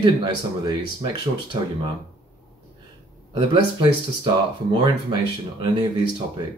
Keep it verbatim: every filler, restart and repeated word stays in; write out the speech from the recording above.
You didn't know some of these, make sure to tell your mum. And the best place to start for more information on any of these topics.